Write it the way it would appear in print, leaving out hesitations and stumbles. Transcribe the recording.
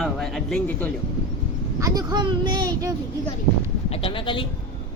આજ લઈને જતો લ્યો. આ દેખો, મેં ઈંટો ભેગી કરી. આ તમે કલી.